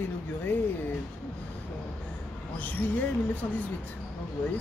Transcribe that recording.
Inauguré en juillet 1918. Donc vous voyez,